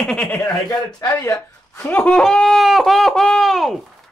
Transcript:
I gotta tell you,